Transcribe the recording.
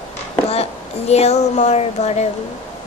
Little more bottom.